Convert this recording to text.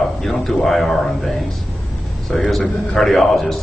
You don't do IR on veins. So here's a cardiologist.